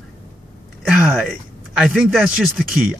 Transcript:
I think that's just the key.